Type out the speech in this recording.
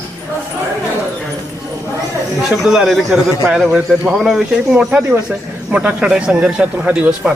शब्द झालेले खरं तर पाहायला मिळतात. भावनाविषयी एक मोठा दिवस आहे, मोठा क्षण आहे. संघर्षातून हा दिवस पाहतो.